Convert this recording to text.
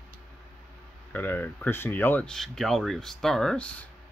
Got a Christian Yelich Gallery of Stars.